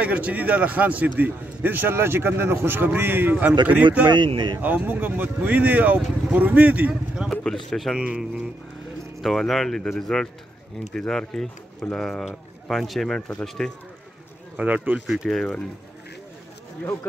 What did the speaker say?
ټایګر چې دي دا د خان صاحب دي، ان شاء الله چې کوم دی نو خوشخبری عنقریب ده او موږ مطمئن او پر امید دي. پولیس سټیشن ته ولاړ دي، د رزلټ انتظار کوي، خو لا 5-6 منټ ورته شته او دا ټول PTI والي دي.